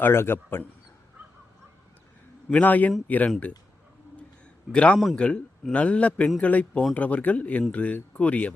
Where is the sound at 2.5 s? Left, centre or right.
Centre.